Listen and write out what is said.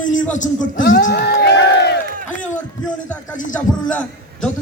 নির্বাচন করতে এসেছি। আমি আমার প্রিয় নেতা কাজী জাফরুল্লাহ যত।